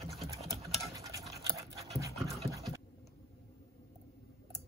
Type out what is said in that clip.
(no speech)